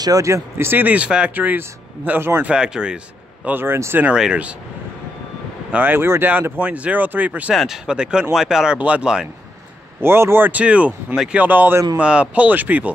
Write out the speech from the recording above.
Showed you. You see these factories? Those weren't factories. Those were incinerators. All right, we were down to 0.03%, but they couldn't wipe out our bloodline. World War II, when they killed all them Polish people.